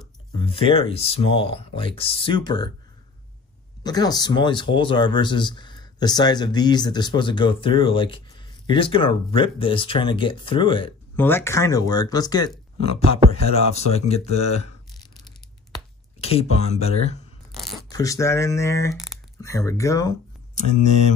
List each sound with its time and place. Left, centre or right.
0.4 s speech: centre
3.8 s speech: centre
11.1 s speech: centre; by 14.2 s left
16.2 s speech: left
17.6 s a sound: centre
17.8 s speech: centre